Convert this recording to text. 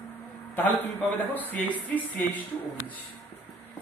তাহলে তুমি পাবে দেখো CH3CH2OH।